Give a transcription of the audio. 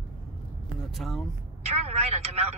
In the town. Turn right onto Mountain.